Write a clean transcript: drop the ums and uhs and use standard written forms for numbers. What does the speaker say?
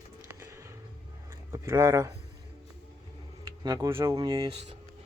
Kapilara na górze u mnie jest.